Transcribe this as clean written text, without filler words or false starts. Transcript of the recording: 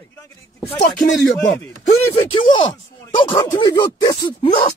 Fucking idiot, bruv. Who do you think you are? Don't come to me with your this nasty.